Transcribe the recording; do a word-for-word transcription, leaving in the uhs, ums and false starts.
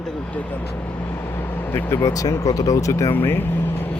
দেখতে পাচ্ছেন কতটা উঁচুতে আমি।